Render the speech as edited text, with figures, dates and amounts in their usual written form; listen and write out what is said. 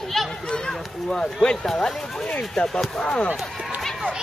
Tenés que venir a jugar. Vuelta, dale vuelta, papá.